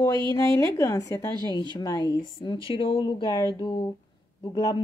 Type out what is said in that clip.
Aí na elegância, tá, gente? Mas não tirou o lugar do glamour.